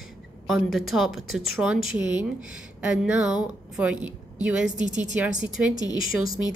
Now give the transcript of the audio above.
On the top to Tronchain, and now for USDT TRC20, it shows me